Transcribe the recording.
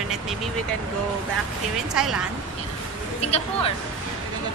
Maybe we can go back here in Thailand. Yeah. Singapore.